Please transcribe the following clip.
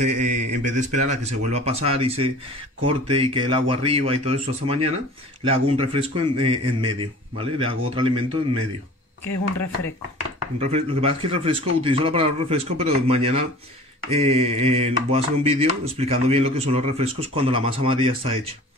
En vez de esperar a que se vuelva a pasar y se corte y que el agua arriba y todo eso hasta mañana, le hago un refresco en medio, ¿vale? Le hago otro alimento en medio. ¿Qué es un refresco? Lo que pasa es que el refresco, utilizo la palabra refresco, pero mañana voy a hacer un vídeo explicando bien lo que son los refrescos cuando la masa madre ya está hecha.